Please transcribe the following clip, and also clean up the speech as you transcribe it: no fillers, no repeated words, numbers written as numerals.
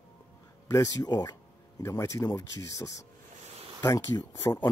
Bless you all in the mighty name of Jesus. Thank you. From.